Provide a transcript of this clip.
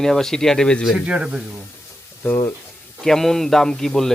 আবার সিটি হাটে বেচবেন? সিটি হাটে বেচবো। তো কেমন দাম কি বললেন?